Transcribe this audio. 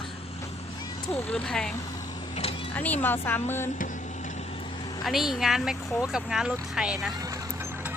ถูกหรือแพง อันนี้เหมา30,000อันนี้งานแมคโครกับงานรถไถนะ